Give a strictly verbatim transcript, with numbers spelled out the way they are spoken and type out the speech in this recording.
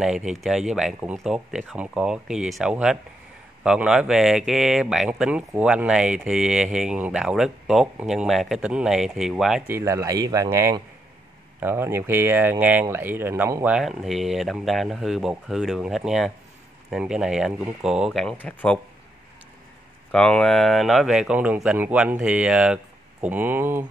Này thì chơi với bạn cũng tốt chứ không có cái gì xấu hết. Còn nói về cái bản tính của anh này thì hiền đạo đức tốt, nhưng mà cái tính này thì quá chi là lẫy và ngang. Đó, nhiều khi ngang lẫy rồi nóng quá thì đâm ra nó hư bột hư đường hết nha. Nên cái này anh cũng cố gắng khắc phục. Còn nói về con đường tình của anh thì cũng.